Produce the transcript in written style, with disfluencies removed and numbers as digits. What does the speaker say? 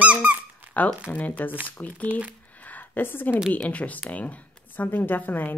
is. Oh, and it does a squeaky. This is going to be interesting. Something definitely I